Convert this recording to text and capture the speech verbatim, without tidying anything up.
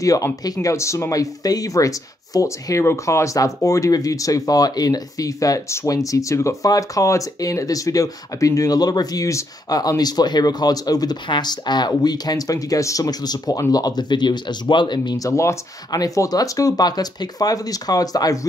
I'm picking out some of my favorite FUT Hero cards that I've already reviewed so far in FIFA twenty-two. We've got five cards in this video. I've been doing a lot of reviews uh, on these FUT Hero cards over the past uh, weekends. Thank you guys so much for the support on a lot of the videos as well. It means a lot. And I thought, let's go back, let's pick five of these cards that I've